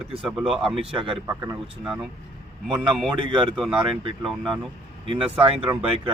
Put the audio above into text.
సభలో అమిత్ షా గారి పక్కన కూర్చున్నాను. మొన్న మోడీ గారితో నారాయణపేటలో ఉన్నాను. నిన్న సాయంత్రం బైక్.